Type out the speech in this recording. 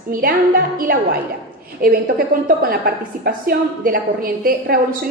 Miranda y La Guaira. Evento que contó con la participación de la corriente revolucionaria.